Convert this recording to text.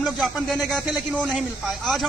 लोग ज्ञापन देने गए थे लेकिन वो नहीं मिल पाए। आज हम।